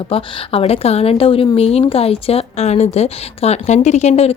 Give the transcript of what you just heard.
അപ്പോൾ അവിടെ കാണേണ്ട ഒരു മെയിൻ കാഴ്ച ആണിത്, കണ്ടിരിക്കേണ്ട ഒരു.